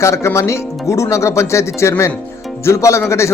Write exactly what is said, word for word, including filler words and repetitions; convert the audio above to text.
కార్యక్రమాన్ని గూడూరు నగర పంచాయతీ చైర్మన్ జుల్పాల వెంకటేశ్వర.